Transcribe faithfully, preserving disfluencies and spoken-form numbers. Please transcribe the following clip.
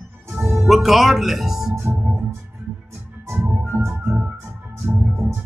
Regardless.